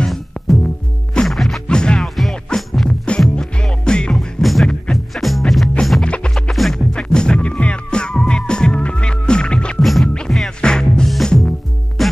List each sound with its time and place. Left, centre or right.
0.0 s music: centre
6.0 s music: centre
6.5 s music: centre
9.8 s music: centre
10.0 s music: centre